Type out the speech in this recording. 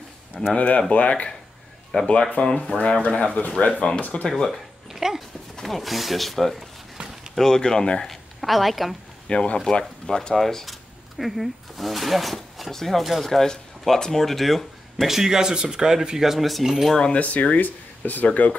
None of that black foam. We're now going to have this red foam. Let's go take a look. Okay. It's a little pinkish, but it'll look good on there. I like them. Yeah, we'll have black ties. But yeah, we'll see how it goes, guys. Lots more to do. Make sure you guys are subscribed if you guys want to see more on this series. This is our go.